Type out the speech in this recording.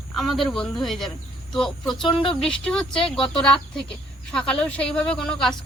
আমাদের বন্ধু হয়ে যাবে। তো প্রচণ্ড বৃষ্টি হচ্ছে গত রাত থেকে, সকালেও সেইভাবে কোনো কাজ।